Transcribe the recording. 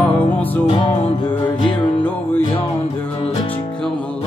Wants to wander here and over yonder, let you come along.